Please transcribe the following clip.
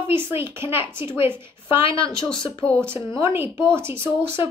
Obviously connected with financial support and money, but it's also